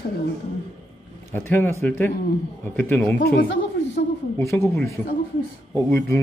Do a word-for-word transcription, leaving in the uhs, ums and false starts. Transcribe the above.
아, 태어났을 때? 응. 아, 그때는 엄청. 어, 쌍꺼풀 있어, 쌍꺼풀. 오, 쌍꺼풀 있어. 쌍꺼풀 있어. 어, 왜 눈?